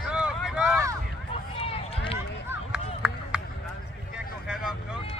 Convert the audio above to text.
Can't go head up, coach.